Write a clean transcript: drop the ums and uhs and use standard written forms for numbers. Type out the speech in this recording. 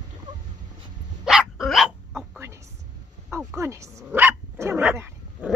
Oh, goodness. Oh, goodness. Tell me about it.